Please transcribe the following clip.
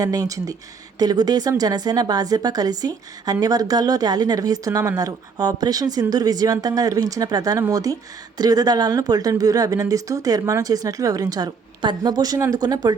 నిర్ణయించింది. తెలుగుదేశం, జనసేన, భాజపా కలిసి అన్ని వర్గాల్లో ర్యాలీ నిర్వహిస్తున్నామన్నారు. ఆపరేషన్ సింధూర్ విజయవంతంగా నిర్వహించిన ప్రధాని మోదీ, త్రివిధ దళాలను పొలిట్ బ్యూరో అభినందిస్తూ తీర్మానం చేసినట్లు వివరించారు. పద్మభూషణ్ అందుకున్న.